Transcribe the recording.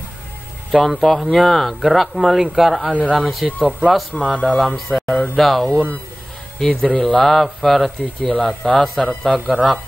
Contohnya, gerak melingkar aliran sitoplasma dalam sel daun Hydrilla verticillata serta gerak